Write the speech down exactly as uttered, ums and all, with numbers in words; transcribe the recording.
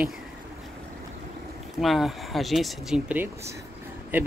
Uma agência de empregos. É.